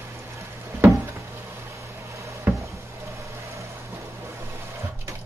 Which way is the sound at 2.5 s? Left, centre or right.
Right.